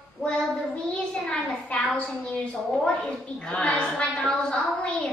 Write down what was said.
Well, the reason I'm 1,000 years old is because, like, I was only